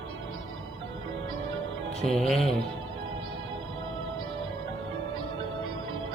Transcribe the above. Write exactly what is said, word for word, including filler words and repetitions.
โอเค